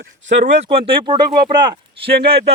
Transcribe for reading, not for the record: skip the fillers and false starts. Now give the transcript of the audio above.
सर्वच कोणतंही प्रोडक्ट वापरा, शेंगा येतात.